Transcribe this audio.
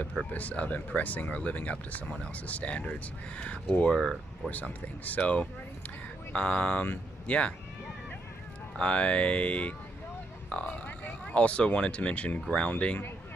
The purpose of impressing or living up to someone else's standards or something. So, yeah, I also wanted to mention grounding.